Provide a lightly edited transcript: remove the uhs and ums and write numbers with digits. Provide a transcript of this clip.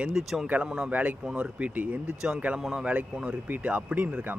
எந்திரிச்சோம் கிளம்பணும் வேலைக்கு போகணும் ரிப்பீட்டு, எந்திரிச்சோம் கிளம்பணும் வேலைக்கு போகணும் ரிப்பீட்டு அப்படின்னு இருக்காம.